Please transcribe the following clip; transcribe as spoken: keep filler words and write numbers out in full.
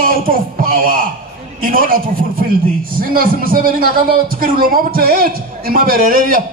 Out of power in order to fulfill this. Singasi Museveni ngakanda tukirilo mabuteheti imaberereria.